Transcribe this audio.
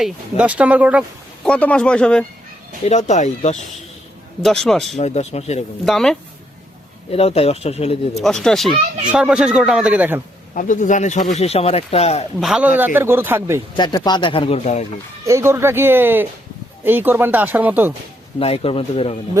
10 নম্বর গরুটা কত মাস বয়স হবে? এটাও তাই 10 10 মাস। 9-10 মাস এরকম। দামে? এটাও তাই 88 হলে দিয়ে দেবো। 88। সর্বশেষ গরুটা আমাদেরকে দেখান। আপনি তো জানেন সর্বশেষ আমার একটা ভালো জাতের গরু থাকবেই। চারটা পা দেখান গরুটার আগে। এই গরুটা কি এই কোরবানিতে আসার মতো? না, এই কোরবানিতে বের হবে না।